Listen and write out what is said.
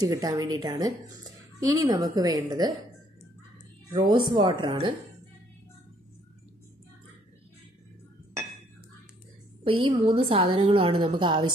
കിട്ടാൻ വേണ്ടിയിട്ടാണ്. ഇനി നമുക്ക് വേണ്ടത് റോസ് വാട്ടറാണ്. അപ്പോൾ ഈ മൂന്ന് സാധനങ്ങളുമാണ് നമുക്ക് ആവശ്യം.